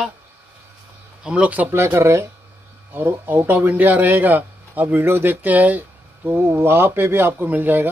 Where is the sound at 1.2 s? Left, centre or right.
Centre.